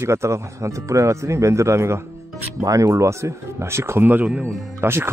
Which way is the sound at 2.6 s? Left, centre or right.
Right.